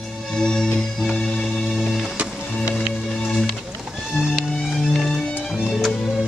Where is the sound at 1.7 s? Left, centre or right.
Centre.